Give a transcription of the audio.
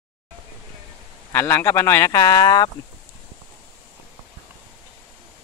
หันหลังกลับมาหน่อยนะครับ